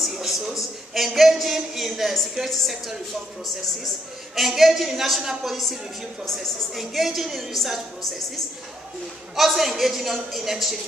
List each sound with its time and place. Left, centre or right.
0.0 s a woman's voice: centre
4.4 s a woman's voice: centre
9.3 s a woman's voice: centre